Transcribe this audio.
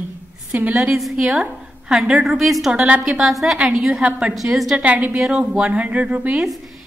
Similar is here, 100 rupees total आपके पास है and you have purchased a teddy bear of 100 rupees.